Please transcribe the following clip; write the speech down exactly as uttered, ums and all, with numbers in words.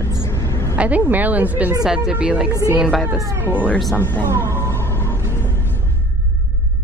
I think Marilyn's been said to be like seen by this pool or something.